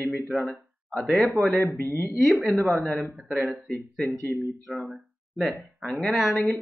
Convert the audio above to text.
ആണ്. അതേപോലെ BE എന്ന് പറഞ്ഞാലും എത്രയാണ്? 6 സെന്റിമീറ്റർ ആണ്, അല്ലേ? അങ്ങനെയാണെങ്കിൽ.